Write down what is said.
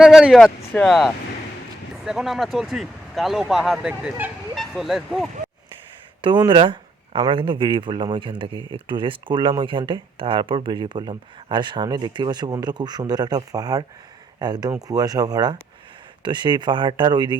বাড়ি। আচ্ছা, এখন আমরা চলছি কালো পাহাড় দেখতে। তো let's go. তো বন্ধুরা, আমরা কিন্তু বেরিয়ে পড়লাম ওইখান থেকে, একটু রেস্ট করলাম ওইখানটায়, তারপর বেরিয়ে পড়লাম। আর সামনে দেখতেই পাচ্ছ বন্ধুরা, খুব সুন্দর একটা পাহাড়, একদম কুয়াশা ভরা। তো সেই পাহাড়টার ওইদিকে।